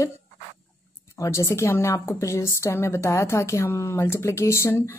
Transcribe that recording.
और जैसे कि हमने आपको प्रीवियस टाइम में बताया था कि हम मल्टीप्लिकेशन